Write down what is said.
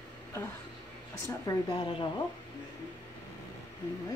It's not very bad at all. Anyway.